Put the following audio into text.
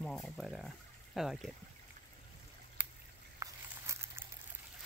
Small, but I like it.